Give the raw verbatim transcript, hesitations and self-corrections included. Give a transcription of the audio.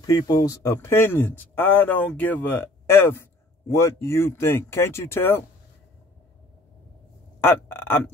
People's opinions. I don't give a F what you think. Can't you tell? I, I,